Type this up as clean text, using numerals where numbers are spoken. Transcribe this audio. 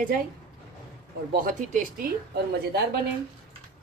जाए और बहुत ही टेस्टी और मज़ेदार बने।